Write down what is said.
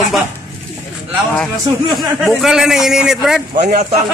Lawas na sunod na. Bukal na nang ininit, Brad. Manyatang.